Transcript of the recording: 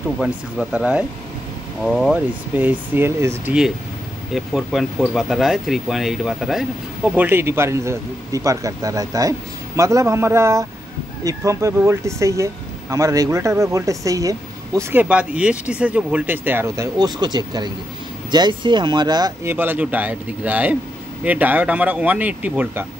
2.6 बता रहा है और इस पर HCL SDA ये 4.4 बता रहा है, 3.8 बता रहा है। वो वोल्टेज डिफर करता रहता है। मतलब हमारा इफम पे भी वोल्टेज सही है, हमारा रेगुलेटर पे वोल्टेज सही है। उसके बाद EHT से जो वोल्टेज तैयार होता है उसको चेक करेंगे। जैसे हमारा ये वाला जो डायोड दिख रहा है, ये डायोड हमारा 180 वोल्ट का।